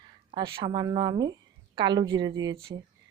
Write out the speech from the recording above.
আর সামান্য আমি কালো জিরে দিয়েছি।